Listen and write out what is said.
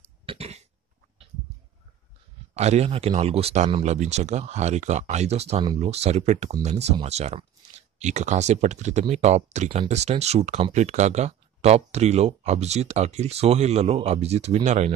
హర్యానాకి నాలుగో స్థానం లభించగా హారిక ఐదో స్థానంలో సరిపెట్టుకుందని సమాచారం. ఇక కాసేపటి క్రితమే top 3 contestant shoot complete కాగా టాప్ 3లో అభిజిత్, అఖిల్, సోహెల్లలో అభిజిత్ విన్నర్ అయిన.